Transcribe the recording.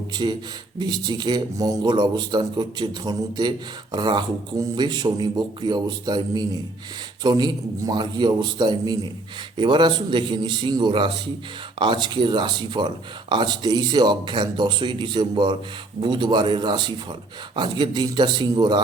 করছে বৃশ্চিকে, মঙ্গল অবস্থান করছে ধনুতে, রাহু কুম্ভে, শনি বক্রী অবস্থায় মিনে, শনি মার্গী অবস্থায় মিনে। এবার আসুন দেখে নি সিংহ রাশি আজকের রাশিফল। আজ 23শে অঘ্রাণ 10ই ডিসেম্বর বুধবারের রাশিফল। আজকের দিনটা সিংহ।